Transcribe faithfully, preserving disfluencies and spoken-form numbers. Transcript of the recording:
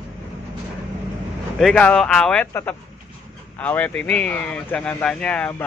Jadi kalau awet tetap awet ini, jangan tanya.